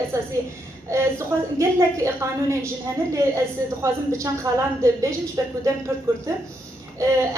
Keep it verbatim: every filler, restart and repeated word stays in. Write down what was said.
Esasî ez dixwazim gelek qanûnên jin hene, lê ez dixwazim bi çend xalan bêjim ji ber ku dem pir kurt e.